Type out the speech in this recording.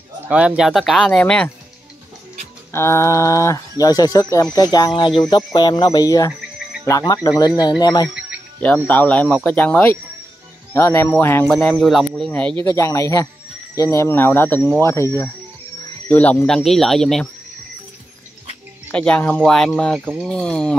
Rồi em chào tất cả anh em nha. Do sơ suất em cái trang YouTube của em nó bị lạc mất đường link rồi anh em ơi. Giờ em tạo lại một cái trang mới. Đó, anh em mua hàng bên em vui lòng liên hệ với cái trang này ha. Với anh em nào đã từng mua thì vui lòng đăng ký lại giùm em. Cái trang hôm qua em cũng.